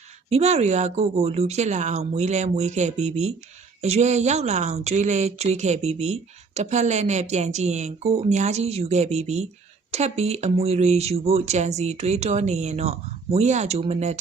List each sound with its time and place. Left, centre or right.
0.3 s speech: right